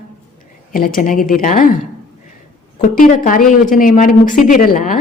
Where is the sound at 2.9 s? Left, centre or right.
Left.